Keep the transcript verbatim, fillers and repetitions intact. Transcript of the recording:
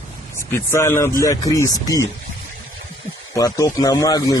Специально для Криспи. Потоп на Магнуме.